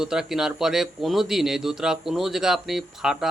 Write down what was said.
দোতারা কেনার পরে কোনো দিন এই দোতারা কোনো জায়গায় আপনি ফাটা।